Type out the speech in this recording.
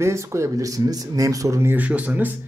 Bez koyabilirsiniz nem sorunu yaşıyorsanız.